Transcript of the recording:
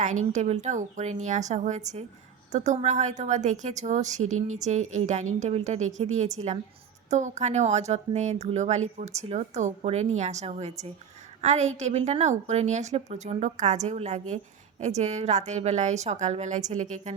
Dining টেবিলটা উপরে নিয়ে আসা হয়েছে। তো তোমরা হয়তো বা দেখেছো সিঁড়ির নিচে এই ডাইনিং টেবিলটা রেখে দিয়েছিলাম, তো ওখানে অযত্নে ধুলোবালি পড়ছিল, তো উপরে নিয়ে আসা হয়েছে। আর এই টেবিলটা না উপরে নিয়ে আসলে প্রচণ্ড কাজেও লাগে। এই যে রাতের বেলায় সকালবেলায় ছেলেকে এখানে।